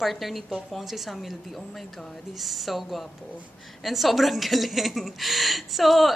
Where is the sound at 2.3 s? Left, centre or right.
Centre.